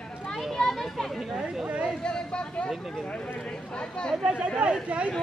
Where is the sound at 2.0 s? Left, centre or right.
Left.